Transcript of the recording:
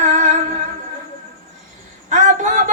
Abu.